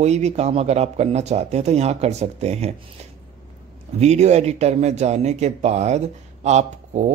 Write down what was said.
कोई भी काम अगर आप करना चाहते हैं तो यहाँ कर सकते हैं। वीडियो एडिटर में जाने के बाद आपको